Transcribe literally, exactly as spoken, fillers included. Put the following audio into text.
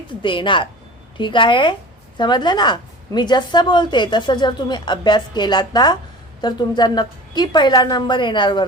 देणार. ठीक आहे, समजलं ना? मी जसं बोलते तसं जर तुम्ही अभ्यास केलात ना, तर तुमचा नक्की पहिला नंबर येणार.